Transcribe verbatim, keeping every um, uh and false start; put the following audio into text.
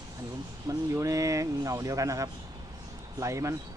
อันนี้ผมมันอยู่ในเงาเดียวกันนะครับ ไหลมัน